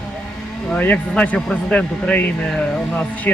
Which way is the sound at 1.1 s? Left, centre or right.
Centre.